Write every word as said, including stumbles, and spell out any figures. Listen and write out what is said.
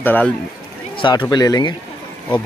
दलाल साठ रुपये ले लेंगे। और।